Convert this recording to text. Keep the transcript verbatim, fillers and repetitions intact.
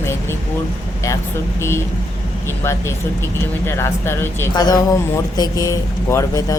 মেদিনীপুর একষট্টি কিংবা তেষট্টি কিলোমিটার রাস্তা রয়েছে। শাখাদহ মোড় থেকে গড়বেতা।